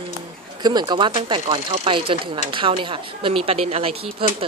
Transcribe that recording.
คือเหมือนกับว่าตั้งแต่ก่อนเข้าไปจนถึงหลังเข้าเนี่ยค่ะมันมีประเด็นอะไรที่เพิ่มเติม